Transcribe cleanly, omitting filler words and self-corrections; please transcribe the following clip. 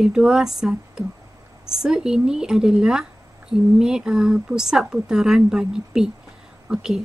2, 1. So ini adalah pusat putaran bagi P. Okey.